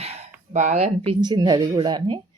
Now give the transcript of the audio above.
బాగా అనిపించింది అది కూడా.